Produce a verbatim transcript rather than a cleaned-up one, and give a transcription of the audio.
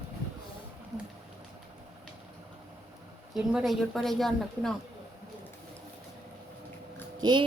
กินบ่ได้หยุดบ่ได้หย่อนดอกพี่น้อง กิ